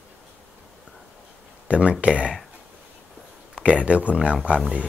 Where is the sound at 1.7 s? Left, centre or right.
Right.